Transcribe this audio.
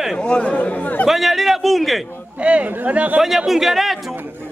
Kwenye lile bunge, kwenye bunge letu.